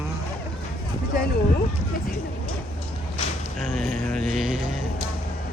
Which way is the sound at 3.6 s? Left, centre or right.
Centre.